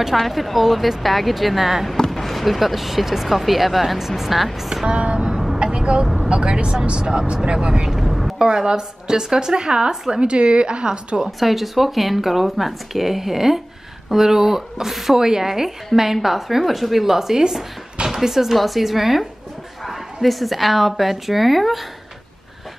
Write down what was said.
We're trying to fit all of this baggage in there. We've got the shittest coffee ever and some snacks. I think I'll go to some stops, but I won't. All right, loves, just got to the house. Let me do a house tour. So you just walk in, got all of Matt's gear here. A little foyer, main bathroom, which will be Lozzie's. This is Lozzie's room. This is our bedroom.